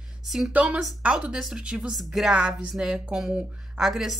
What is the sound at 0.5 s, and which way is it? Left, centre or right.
Speech, right.